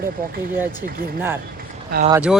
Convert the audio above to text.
આપણે પહોંચી ગયા છીએ ગિરનાર. જો.